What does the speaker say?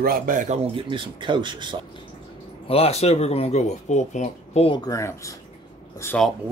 Right back, I'm going to get me some kosher salt. Well, like I said, we're going to go with 4.4 grams of salt, but